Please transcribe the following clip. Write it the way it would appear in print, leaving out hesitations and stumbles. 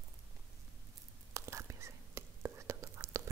L'abbia sentito, è stato fatto.